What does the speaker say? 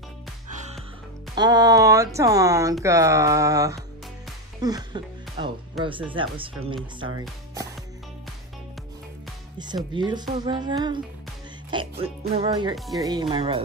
Oh, Tonka. Oh, Rose says that was for me. Sorry. You're so beautiful, Roro. Hey, Monroe, you're eating my rose.